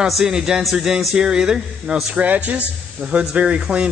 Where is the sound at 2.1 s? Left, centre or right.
Right.